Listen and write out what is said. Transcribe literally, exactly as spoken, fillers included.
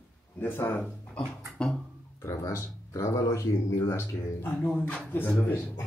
Δεν θα τραβάς. Τράβαλα, όχι μιλάς και... Ah, no, Κατάλαβες.